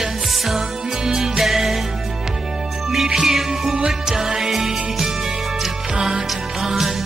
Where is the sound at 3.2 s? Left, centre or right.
Centre.